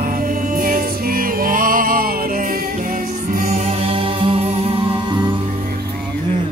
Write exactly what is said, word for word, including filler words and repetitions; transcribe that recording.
Yes, you are.